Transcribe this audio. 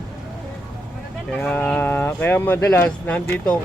Kaya madalas nandito.